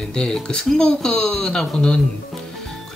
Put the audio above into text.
근데 그 승모근하고는.